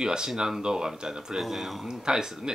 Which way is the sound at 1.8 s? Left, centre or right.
Right.